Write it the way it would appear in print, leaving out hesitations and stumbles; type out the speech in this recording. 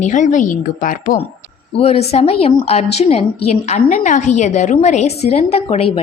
நிகழ்வை இங்கு பார்ப்போம். ஒரு சமயம் அர்ஜுனன், என் அண்ணனாகிய தருமரே சிறந்த கொடை.